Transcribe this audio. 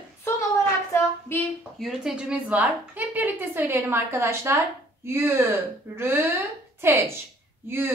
Son olarak da bir yürütecimiz var. Hep birlikte söyleyelim arkadaşlar. Yürüteç.